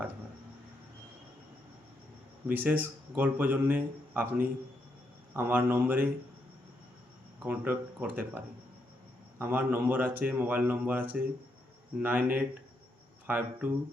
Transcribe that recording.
হয়। বিশেষ গল্প জন্যে আপনি আমার নম্বরে কন্ট্যাক্ট করতে পারেন। আমার নম্বর আছে, মোবাইল নম্বর আছে 9852।